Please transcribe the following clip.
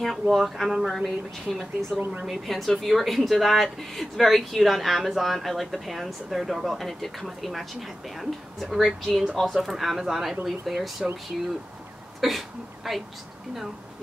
Can't Walk, I'm a Mermaid, which came with these little mermaid pants. So if you were into that, it's very cute on Amazon. I like the pants. They're adorable, and it did come with a matching headband. Ripped jeans also from Amazon. I believe they are so cute. I just, you know.